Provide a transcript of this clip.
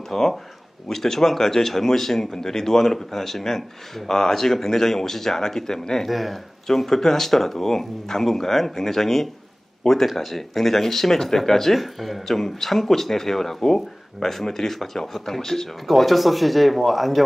50대 초반까지 젊으신 분들이 노안으로 불편하시면 아직은 백내장이 오시지 않았기 때문에 좀 불편하시더라도 당분간 백내장이 올 때까지, 백내장이 심해질 때까지 좀 참고 지내세요라고 말씀을 드릴 수밖에 없었던 것이죠. 그러니까 어쩔 수 없이 이제 뭐 안경.